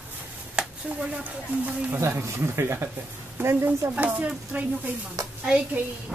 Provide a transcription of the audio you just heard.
So, wala po akong barya. Wala rin barya. Nandun sa Ay, sir, try nyo kay ma'am. Ay, kay.